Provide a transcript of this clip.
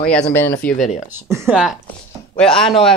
He hasn't been in a few videos. Well, I know.